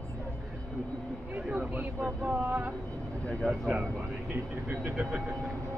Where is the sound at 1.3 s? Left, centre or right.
Right.